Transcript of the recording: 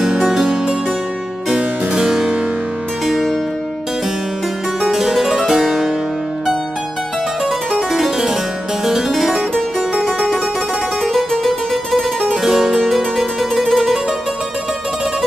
(no speech)